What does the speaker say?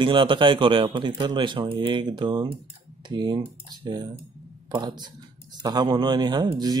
आता काय करूया आपण, इथं रेषा 1 2 3 4 5 6 म्हणू आणि हा जी.